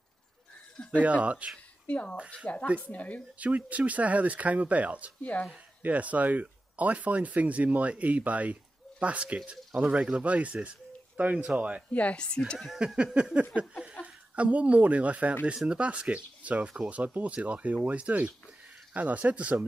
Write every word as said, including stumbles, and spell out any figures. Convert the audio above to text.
The arch. The arch, yeah, that's the, new. Should we, should we say how this came about? Yeah. Yeah, so I find things in my eBay basket on a regular basis, don't I? Yes, you do. And one morning I found this in the basket. So of course I bought it like I always do. And I said to somebody,